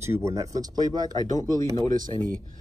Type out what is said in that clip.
YouTube or Netflix playback, I don't really notice any